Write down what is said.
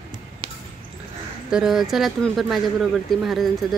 तर चला तुम्ही पण माझ्याबरोबर ते महाराजांचं.